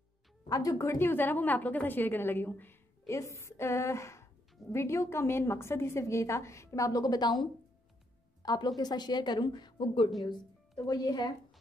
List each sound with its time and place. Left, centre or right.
0.5 s a woman's voice: left
3.1 s a woman's voice: left
10.9 s a woman's voice: left